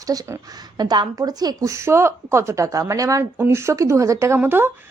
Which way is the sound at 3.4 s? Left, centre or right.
Right.